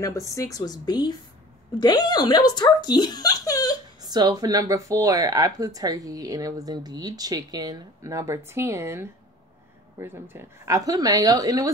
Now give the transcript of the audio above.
Number 6 was beef. Damn, that was turkey. So for number 4, I put turkey and it was indeed chicken. Number 10, where's number 10? I put mango and it was